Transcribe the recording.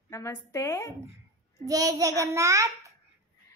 ନମସ୍ତେ। ଜୟ Jagannath.